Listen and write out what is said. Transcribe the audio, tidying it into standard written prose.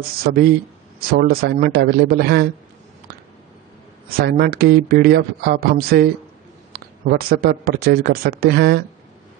सभी sold assignment available हैं। Assignment की PDF आप हमसे व्हाट्सएप पर परचेज कर सकते हैं।